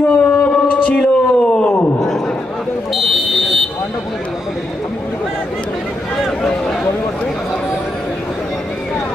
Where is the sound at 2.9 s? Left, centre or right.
Centre.